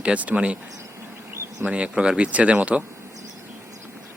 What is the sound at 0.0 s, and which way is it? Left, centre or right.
Speech, right.